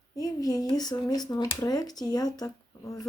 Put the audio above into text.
І в її сумісному проєкті я так.